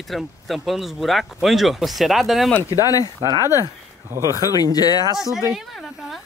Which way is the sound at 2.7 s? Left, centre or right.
Left.